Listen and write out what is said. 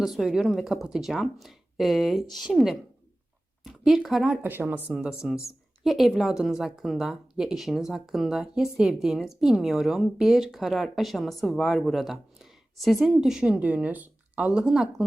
Da söylüyorum ve kapatacağım. Şimdi bir karar aşamasındasınız. Ya evladınız hakkında, ya eşiniz hakkında, ya sevdiğiniz, bilmiyorum. Bir karar aşaması var burada. Sizin düşündüğünüz Allah'ın aklında.